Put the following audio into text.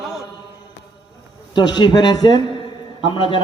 তশরিফ এনেছেন। আমরা যারা।